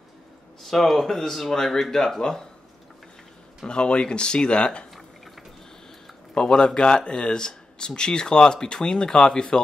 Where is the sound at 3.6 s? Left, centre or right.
Centre.